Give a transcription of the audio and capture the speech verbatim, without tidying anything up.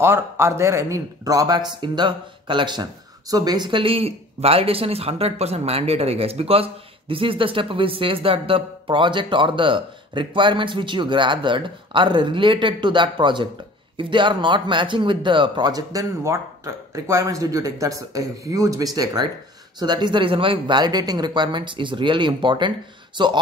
Or are there any drawbacks in the collection? So basically validation is one hundred percent mandatory, guys, because this is the step which says that the project or the requirements which you gathered are related to that project. If they are not matching with the project, then what requirements did you take? That's a huge mistake, right? So that is the reason why validating requirements is really important. So